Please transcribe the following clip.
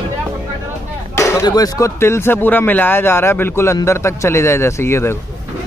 तो देखो इसको तिल से पूरा मिलाया जा रहा है, बिल्कुल अंदर तक चले जाए जैसे, ये देखो।